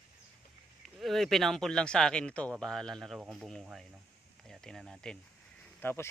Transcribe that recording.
Eh, pinampon lang sa akin ito, bahala na raw akong bumuhay, no? Kaya tingnan natin. Tapos.